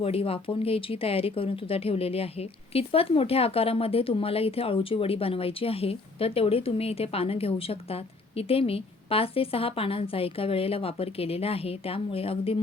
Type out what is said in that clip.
वडी वाफवून घ्यायची तयारी करून सुद्धा ठेवलेली आहे. कितपत मोठ्या आकारामध्ये तुम्हाला इथे अळूची वडी बनवायची आहे तर तेवढे तुम्ही इथे पानं घेऊ शकतात. इथे मी 5 ते 6 पानांचा एका वेळेला वापर केलेला आहे, त्यामुळे अगदी.